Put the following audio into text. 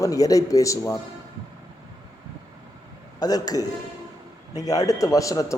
எதை பேசுவான்? அதற்கு நீங்கள் அடுத்த வசனத்தை.